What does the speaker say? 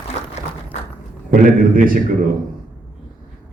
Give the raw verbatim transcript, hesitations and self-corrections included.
ಒಳ್ಳೆ ನಿರ್ದೇಶಕರು.